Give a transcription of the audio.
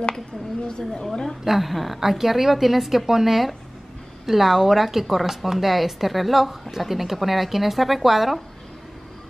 Lo que tenemos de la hora. Ajá. Aquí arriba tienes que poner la hora que corresponde a este reloj. La tienen que poner aquí en este recuadro.